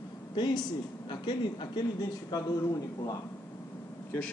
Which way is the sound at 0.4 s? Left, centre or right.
Left.